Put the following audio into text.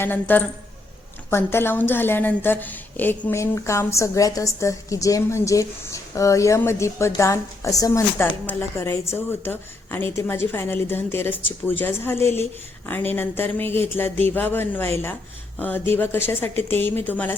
नंतर पणत्या लावून झाल्यानंतर एक मेन काम सगळ्यात असतं की जे म्हणजे यमदीपदान असं म्हणतात, मला करायचं होतं. आणि ते माझी फायनली धनतेरसची पूजा झालेली. आणि नंतर मी घेतला दिवा बनवायला. दिवा कशासाठी तेही मी तुम्हाला.